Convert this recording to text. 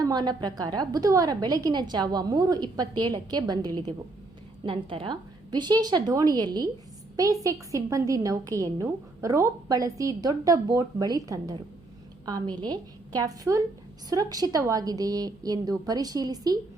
ಕಾಲಮಾನ ಪ್ರಕಾರ ಬುಧವಾರ ಬೆಳಗಿನ ಜಾವ 3:27ಕ್ಕೆ ಬಂದಿಳಿದೆವು. ನಂತರ ವಿಶೇಷ ದೋಣಿಯಲ್ಲಿ ಸ್ಪೇಸ್ಎಕ್ಸ್ ಸಿಬ್ಬಂದಿ ನೌಕೆಯನ್ನು ರೋಪ್ ಬಳಸಿ ದೊಡ್ಡ ಬೋಟ್ ಬಳಿ ತಂದರು. ಆಮೇಲೆ ಕ್ಯಾಪ್ಸೂಲ್ ಸುರಕ್ಷಿತವಾಗಿದೆಯೇ ಎಂದು ಪರಿಶೀಲಿಸಿ.